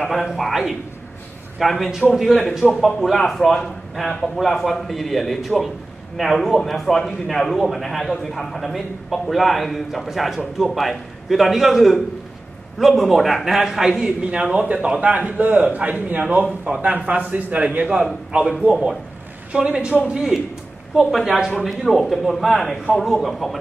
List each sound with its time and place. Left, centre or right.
0.1 s a man's voice: centre; by 18.5 s right
18.7 s a woman's voice: centre